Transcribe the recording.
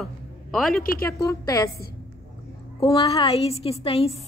Olha o que que acontece com a raiz que está em